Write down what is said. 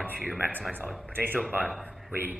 To maximize our potential, but we